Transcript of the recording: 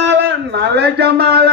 Nale jamala.